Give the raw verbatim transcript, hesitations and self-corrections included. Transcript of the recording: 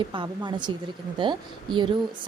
പാപമാണ് ചെയ്തിരിക്കുന്നത്. ഈ ഒരു.